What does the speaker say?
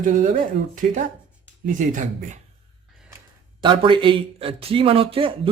চলে যাবে, রুট থ্রিটা নিচেই থাকবে। তারপরে এই থ্রি মানে হচ্ছে।